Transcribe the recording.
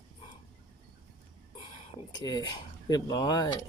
โอเค เรียบร้อย